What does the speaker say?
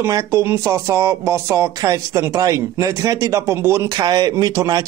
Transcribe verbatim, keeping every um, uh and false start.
មាគមសសបសខេត្តស្ទឹងត្រែងនៅថ្ងៃទីដប់ប្រាំបួនខែមិថុនា។